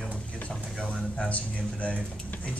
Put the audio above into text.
Able to get something going in the passing game today.